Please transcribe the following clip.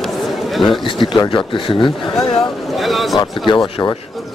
Ve İstiklal Caddesi'nin artık yavaş yavaş.